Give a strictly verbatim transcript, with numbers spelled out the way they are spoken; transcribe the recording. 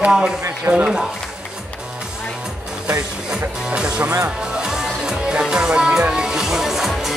אתה, אתה שומע? אתה צריך להגיע לכיוון.